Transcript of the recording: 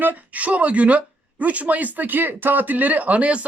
Şova günü. 3 Mayıs'taki tatilleri anayasa